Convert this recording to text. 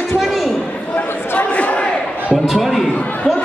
20. 120.